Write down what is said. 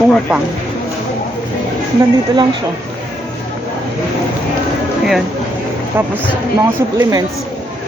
Bungupang. Nandito lang siya. Ayan. Tapos, mga supplements.